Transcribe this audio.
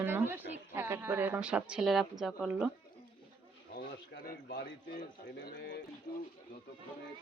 এক এক করে এরকম সব ছেলেরা পূজা করলো। সংস্কারের বাড়িতে ছেলে মেয়ে কিন্তু যতক্ষণে।